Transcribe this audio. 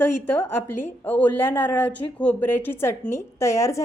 तर इथं आपली ओल्या नारळाची खोबऱ्याची चटणी तयार झाली.